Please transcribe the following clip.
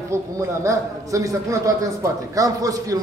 Foc cu mâna mea, să mi se pună toate în spate. Că am fost filmat.